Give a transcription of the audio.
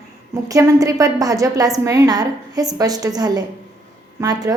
मुख्यमंत्रिपद भाजपलाच मिळणार हे स्पष्ट झालंय. मात्र.